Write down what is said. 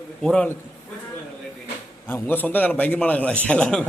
ஒரு ஆளுக்கு. உங்கள் சொந்தக்காரன் பயங்கரமானங்களா எல்லாரும்.